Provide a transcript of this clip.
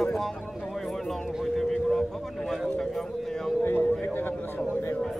ꯋꯥꯡꯕꯔꯣꯝꯗ ꯍꯣꯏ ꯍꯣꯏ ꯂꯥꯎꯅ ꯍꯣꯏ ꯊꯣꯏꯕꯤꯈ꯭ꯔꯣ꯫ ꯑꯐꯕ ꯅꯨꯡꯉꯥꯏꯕ ꯀꯌꯥ ꯑꯃꯠꯇ ꯌꯥꯎ꯫